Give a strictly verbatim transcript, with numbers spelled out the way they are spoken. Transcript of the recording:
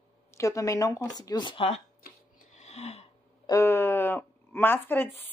Que eu também não consegui usar. Uh, máscara de